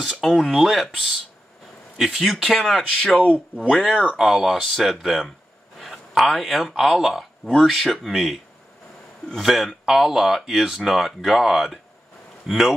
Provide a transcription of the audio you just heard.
Own lips, if you cannot show where Allah said them, I am Allah, worship me, then Allah is not God. No.